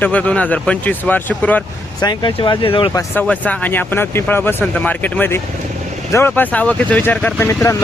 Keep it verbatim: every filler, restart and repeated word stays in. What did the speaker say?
October दोन हजार पंचवीस, वार शुक्रवार, सायंकाळचे वाजले जवळपास सव्वा सहा आणि आपण आहोत पिंपळगाव बसवंत मार्केटमध्ये. जवळपास आवकेचा विचार करता मित्रांनो.